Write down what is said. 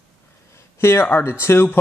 Here are the two